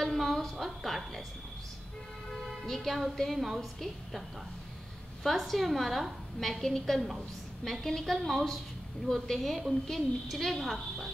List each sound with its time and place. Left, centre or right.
0.0 s a sound: centre
2.4 s vehicle: centre
3.2 s a woman's voice: centre
5.2 s a woman's voice: centre